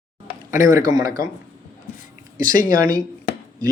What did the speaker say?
அனைவருக்கும் வணக்கம். இசைஞானி.